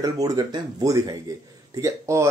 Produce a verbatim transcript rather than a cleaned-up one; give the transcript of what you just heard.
Shuttle board करते हैं वो दिखाएंगे, ठीक है। और।